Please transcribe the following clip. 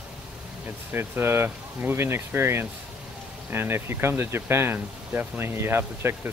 It's a moving experience, and if you come to Japan, definitely you have to check this